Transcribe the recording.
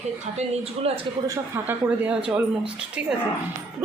খাটের নিচগুলো আজকে পুরো সব ফাঁকা করে দেওয়া হয়েছে অলমোস্ট, ঠিক আছে।